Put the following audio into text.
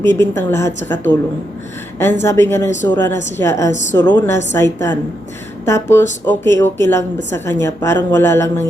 Bibintang lahat sa katulong. And sabi nga ni Sorona siya, Sorona Saitan. Tapos okay-okay lang sa kanya, parang wala lang.